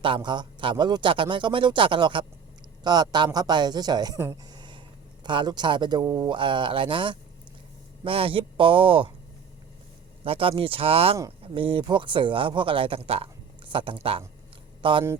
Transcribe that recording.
ตามเขาถามว่ารู้จักกันไหมก็ไม่รู้จักกันหรอกครับ ก็ตามเขาไปเฉยๆ พาลูกชายไปดูอะไรนะ แม่ฮิปโป แล้วก็มีช้างมีพวกเสือพวกอะไรต่างๆ สัตว์ต่างๆ ตอน